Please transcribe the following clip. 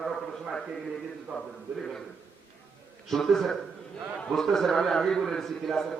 কোনো সময় আটকে গেলে এগিয়ে জবাব দেবেন, ধরে ফেলবেন। শুনতেছেন? বুঝতেছেন? আমি আগেই বলে দিচ্ছি ক্লাসের।